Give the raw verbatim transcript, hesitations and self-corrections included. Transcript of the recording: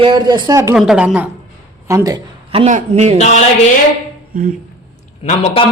Behaviour చేస్తే అట్లా ఉంటాడు అన్న, అంతే అన్న. నీ వాళ్ళకి ఉమ్. నా ముఖం.